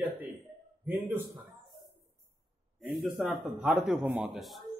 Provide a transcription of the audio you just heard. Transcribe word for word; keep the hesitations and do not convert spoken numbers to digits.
হিন্দুস্তানে, হিন্দুস্তান অর্থাৎ ভারতীয় উপমহাদেশ।